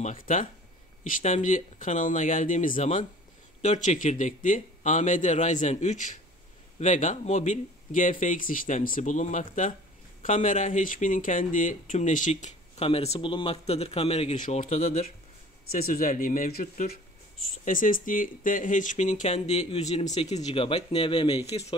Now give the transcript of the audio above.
Bulunmakta. İşlemci kanalına geldiğimiz zaman 4 çekirdekli AMD Ryzen 3 Vega Mobil GFX işlemcisi bulunmakta. Kamera HP'nin kendi tümleşik kamerası bulunmaktadır. Kamera girişi ortadadır. Ses özelliği mevcuttur. SSD'de HP'nin kendi 128 GB NVMe 2.